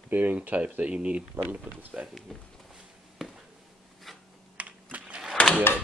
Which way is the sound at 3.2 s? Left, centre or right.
Centre.